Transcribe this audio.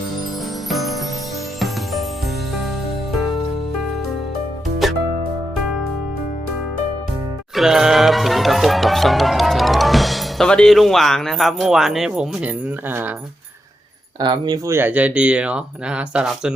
ครับสวัสดีครับพบกับช่องต้นหอม Channel สวัสดีลุงหว่างนะครับ เมื่อวานนี้ผมเห็น มีผู้ใหญ่ใจดีเนาะนะฮะสนับสนุน